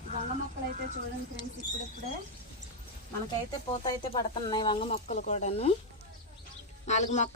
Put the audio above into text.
వంగ మొక్కలు అయితే చూడండి ఫ్రెండ్స్, ఇప్పుడిప్పుడే మనకైతే పూత అయితే పడుతున్నాయి వంగ మొక్కలు కూడాను. 4 మొక్కలు.